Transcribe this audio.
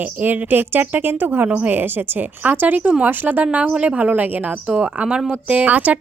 এর টেক্সচারটা কিন্তু ঘন হয়ে এসেছে। আচার একটু মশলাদার না হলে ভালো লাগে না, তো আমার মতে আচার।